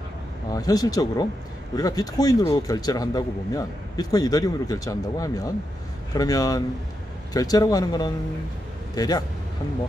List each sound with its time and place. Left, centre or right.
0.5 s a man's voice: centre